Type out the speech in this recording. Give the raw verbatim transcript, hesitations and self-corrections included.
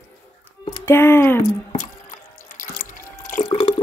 Damn.